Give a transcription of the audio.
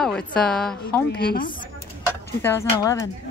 Oh, it's a home piece, 2011.